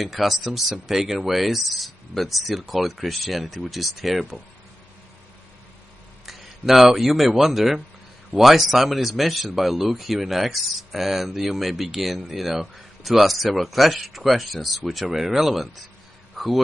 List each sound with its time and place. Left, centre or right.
0.0 s speech: centre
6.2 s speech: centre
16.3 s a sound: centre